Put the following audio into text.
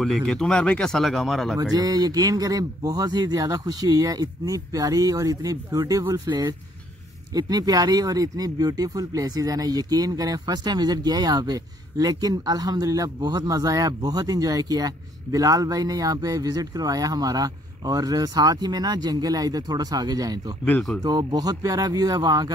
लेके। तो उमैर भाई, कैसा लगा हमारा इलाका? मुझे यकीन करें बहुत ही ज़्यादा खुशी हुई है। इतनी प्यारी और इतनी ब्यूटीफुल प्लेस, इतनी प्यारी और इतनी ब्यूटीफुल प्लेसेस है ना, यकीन करें first time visit किया है यहाँ पे, लेकिन अल्हम्दुलिल्लाह बहुत मज़ा आया, बहुत इंजॉय किया है। बिलाल भाई ने यहाँ पे विज़िट करवाया हमारा, और साथ ही में ना जंगल है इधर थोड़ा सा आगे जाएं तो बिल्कुल, तो बहुत प्यारा व्यू है वहाँ का।